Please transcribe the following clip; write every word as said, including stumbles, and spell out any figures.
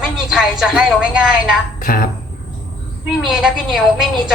ไม่มีใครจะให้เราง่ายๆนะ ครับ ไม่มีนะพี่นิวไม่มี